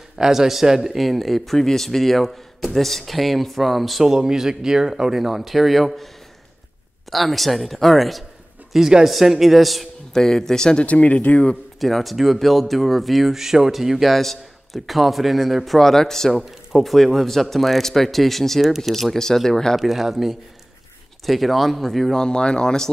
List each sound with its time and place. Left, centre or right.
0.2 s speech: centre
0.9 s speech: centre
4.0 s speech: centre
7.1 s speech: centre
10.1 s speech: centre
10.9 s speech: left
11.8 s speech: centre
14.1 s speech: centre
16.3 s speech: centre
19.8 s speech: centre
22.1 s speech: left